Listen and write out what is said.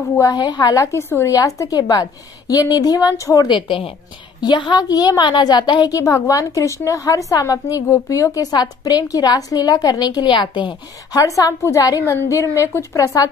हुआ है। हालांकि सूर्यास्त के बाद ये निधिवन छोड़ देते हैं। यहाँ ये माना जाता है कि भगवान कृष्ण हर शाम अपनी गोपियों के साथ प्रेम की रासलीला करने के लिए आते हैं। हर शाम पुजारी मंदिर में कुछ प्रसाद।